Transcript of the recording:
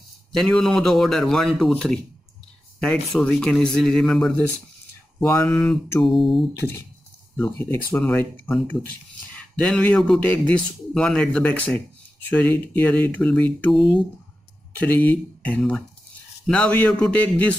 Then you know the order 1, 2, 3, right? So we can easily remember this 1, 2, 3. Look at x1, y1, 2, 3. Then we have to take this 1 at the back side. So here it will be 2, 3 and 1. Now we have to take this.